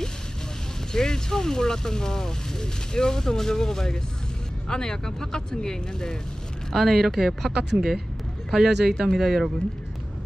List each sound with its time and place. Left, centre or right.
0.9 s speech: centre
6.7 s speech: centre